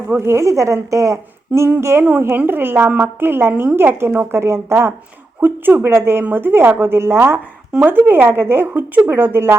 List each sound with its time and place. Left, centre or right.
0.1 s a woman's voice: right
2.3 s a woman's voice: right
5.4 s speech: right
7.8 s speech: right